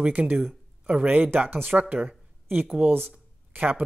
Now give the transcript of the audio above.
We can do array.constructor equals capital